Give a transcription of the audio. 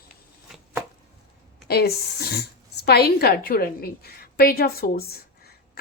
Yes, spying card చూడండి, page of swords.